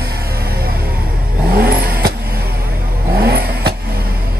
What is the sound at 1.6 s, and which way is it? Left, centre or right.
Vehicle, right.